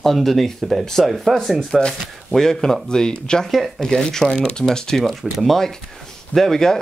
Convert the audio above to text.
underneath the bib. So first things first, we open up the jacket, again trying not to mess too much with the mic. There we go.